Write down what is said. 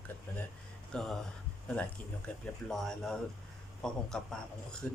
เกิร์ตไปแล้วก็นั่นแหละกินโยเกิร์ตเรียบร้อยแล้วพอผมกลับมาผมก็ขึ้น